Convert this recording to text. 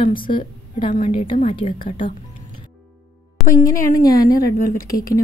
Crumbs ഇടാൻ വേണ്ടിയിട്ട് മാറ്റി വെക്കാം കേട്ടോ. അപ്പോൾ ഇങ്ങനെയാണ് ഞാൻ റെഡ് വെൽവെറ്റ് കേക്കിന്.